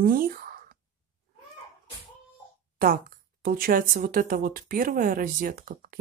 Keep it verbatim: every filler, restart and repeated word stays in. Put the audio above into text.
Них. Так, получается, вот это вот первая розетка, как